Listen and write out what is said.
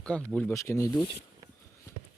Бульбашки не йдуть.